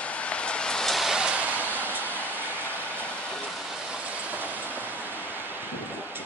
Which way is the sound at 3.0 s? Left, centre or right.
Left.